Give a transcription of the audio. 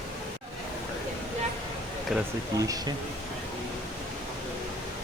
Красотіще.